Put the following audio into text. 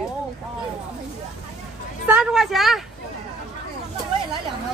30块钱。那我也来两条。